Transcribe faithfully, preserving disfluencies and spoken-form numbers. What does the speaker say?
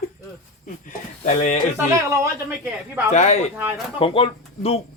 แต่เลย คือตอนแรกเราว่าจะไม่แกะพี่บ่าว ใช่ กดถ่ายนะต้อง ผมก็ดู